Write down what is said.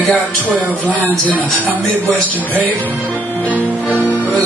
Got 12 lines in a Midwestern paper.